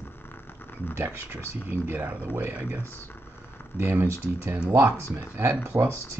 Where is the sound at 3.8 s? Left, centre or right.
Right.